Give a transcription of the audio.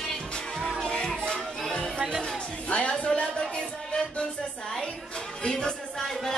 Ayan, so lahat ng kids natin dun sa side. Dito sa side,